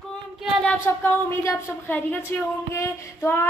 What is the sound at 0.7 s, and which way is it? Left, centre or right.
Speech, left.